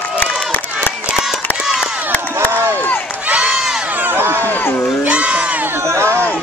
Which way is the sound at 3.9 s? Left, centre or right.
Right.